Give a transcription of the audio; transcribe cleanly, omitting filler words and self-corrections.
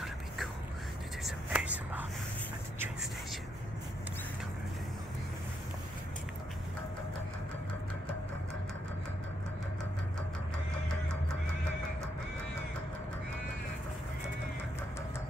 It'd be cool to do some ASMR at the train station.